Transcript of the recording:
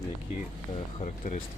Які характеристики.